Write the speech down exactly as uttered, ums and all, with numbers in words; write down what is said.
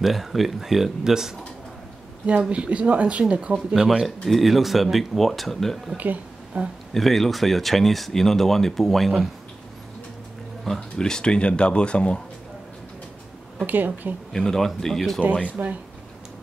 There, wait, here, just. Yeah, it's not answering the call because Never mind, it, it looks a big wart. Okay. Uh. In fact, it looks like your Chinese, you know, the one they put wine uh. one. Uh, very strange and double some more. Okay, okay. You know the one they use for okay, thanks, wine. Bye.